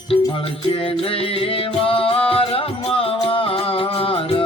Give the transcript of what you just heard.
મળશે નહીં વારંવાર.